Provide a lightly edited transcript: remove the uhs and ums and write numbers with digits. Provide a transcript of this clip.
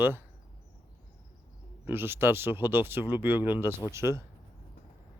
Dużo starszych hodowców lubi oglądać oczy.